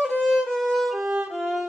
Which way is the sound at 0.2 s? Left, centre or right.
Centre.